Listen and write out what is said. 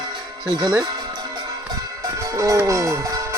সেইখানে। ও।